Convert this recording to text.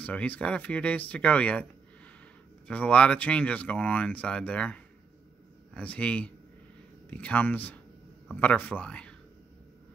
So he's got a few days to go yet. There's a lot of changes going on inside there as he becomes a butterfly.